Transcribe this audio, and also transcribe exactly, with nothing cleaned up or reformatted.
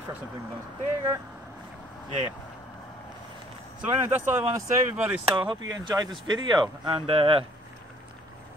Or something bigger. Yeah, yeah. So anyway, that's all I want to say, everybody. So I hope you enjoyed this video, and uh,